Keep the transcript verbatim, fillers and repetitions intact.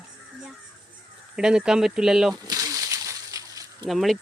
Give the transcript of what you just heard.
ഇവിടെ നിൽക്കാൻ പറ്റില്ലല്ലോ. നമ്മൾ.